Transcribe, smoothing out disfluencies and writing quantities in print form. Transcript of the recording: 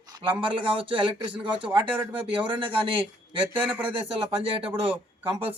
ప్లంబర్లు కావచ్చు, ఎలక్ట్రీషియన్ కావచ్చు, what ever maybe ఎవరైనా కానీ ఎత్తైన ప్రదేశాల్లో పనిచేయేటప్పుడు కంపల్సరీ.